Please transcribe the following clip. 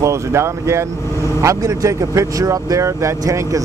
Close it down again. I'm going to take a picture up there. That tank is